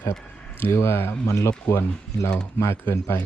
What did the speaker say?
ครับ หรือว่ามันรบกวนเรามากเกินไป